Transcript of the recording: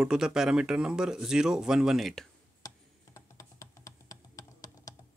Go to the parameter number 0118.